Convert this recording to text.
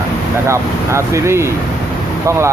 นะครับ R Series ต้องลา